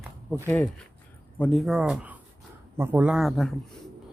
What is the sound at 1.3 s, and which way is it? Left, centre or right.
A man's voice, centre.